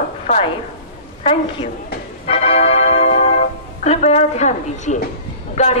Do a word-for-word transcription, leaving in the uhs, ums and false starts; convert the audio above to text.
Five. Thank you. कृपया ध्यान दीजिए, गाड़ी।